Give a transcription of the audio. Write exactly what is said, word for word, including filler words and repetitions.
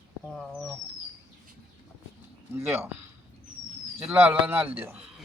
હા. લ્યો, કેટલા હાલવાના હાલ દ્યો.